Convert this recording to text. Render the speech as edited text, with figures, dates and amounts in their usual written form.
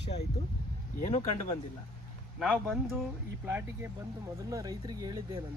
ಆಯಿತು, ಏನೂ ಕಂಡು ಬಂದಿಲ್ಲ. ನಾವು ಬಂದು ಈ ಪ್ಲಾಟಿಗೆ ಬಂದು ಮೊದಲು ರೈತರಿಗೆ ಹೇಳಿದ್ದೇನೆಂದ್ರೆ.